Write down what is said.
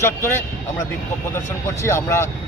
চত্বরে আমরা বিক্ষোভ প্রদর্শন করছি। আমরা।